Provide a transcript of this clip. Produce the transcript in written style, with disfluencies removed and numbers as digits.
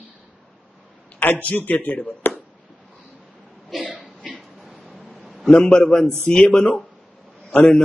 Educated બનો. Number 1 CA બનો અને.